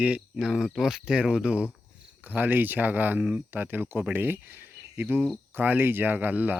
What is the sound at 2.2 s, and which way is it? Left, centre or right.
Speech, right.